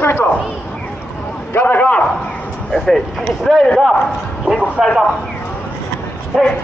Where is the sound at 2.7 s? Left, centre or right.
Centre.